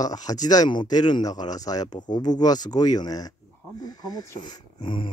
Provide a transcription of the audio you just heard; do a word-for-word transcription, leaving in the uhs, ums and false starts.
はちだい持てるんだからさ、やっぱ放牧はすごいよね。半分貨物車ですから。うん。